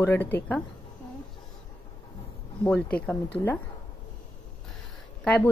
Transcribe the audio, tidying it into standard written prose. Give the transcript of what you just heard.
ओरडते का? बोलते का मी तुला? काय?